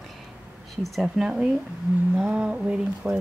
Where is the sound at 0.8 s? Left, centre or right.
Centre.